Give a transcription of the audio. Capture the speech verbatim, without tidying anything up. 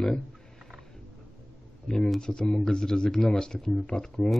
Nie wiem, co to mogę zrezygnować w takim wypadku.